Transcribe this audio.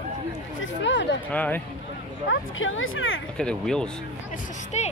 This is Florida. Aye. That's cool, isn't it? Look at the wheels. It's a state.